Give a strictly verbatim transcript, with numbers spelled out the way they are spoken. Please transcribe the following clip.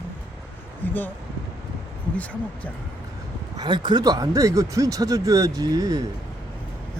이거 고기 사 먹자. 아이, 그래도 안 돼. 이거 주인 찾아줘야지.